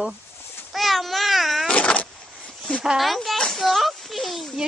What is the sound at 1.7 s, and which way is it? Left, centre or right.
Vehicle, left.